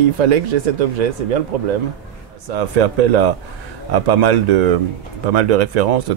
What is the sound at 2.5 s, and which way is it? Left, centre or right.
Speech, right.